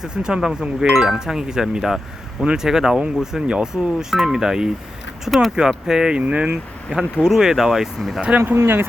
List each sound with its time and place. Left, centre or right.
0.0 s speech: centre
6.2 s speech: right
6.9 s speech: centre
8.6 s speech: right